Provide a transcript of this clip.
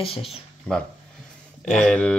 Es eso. Vale.